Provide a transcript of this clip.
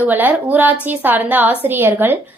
அலுவலர், ஊராட்சி சார்ந்த ஆசிரியர்கள்.